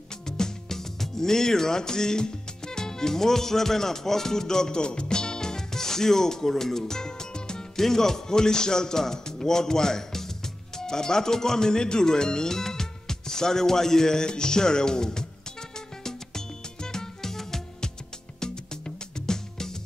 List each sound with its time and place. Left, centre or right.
0.4 s music: centre
7.7 s speech: centre
16.0 s music: centre
18.4 s music: left